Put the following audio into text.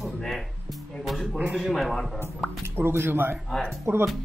そうですね。50、60枚はあるかなと。 5、60枚。はい。これは。